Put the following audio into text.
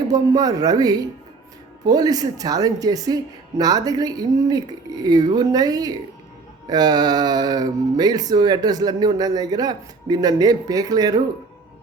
బొమ్మ రవి పోలీసులు ఛాలెంజ్ చేసి, నా దగ్గర ఇన్ని ఇవి ఉన్నాయి, మెయిల్స్ అడ్రస్లు అన్నీ ఉన్నాయి దగ్గర, మీరు నన్ను ఏం పీకలేరు.